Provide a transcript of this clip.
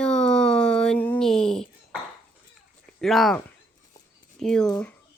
랑 유.